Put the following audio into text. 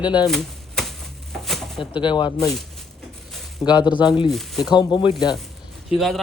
आहे आम्ही, त्यात तर काही वाद नाही. गाजर चांगली, ते खाऊन पण भेटल्या ही गाजर.